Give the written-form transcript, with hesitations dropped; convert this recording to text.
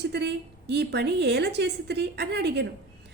ఈ పని ఏల చేసితిరి అని అడిగెను.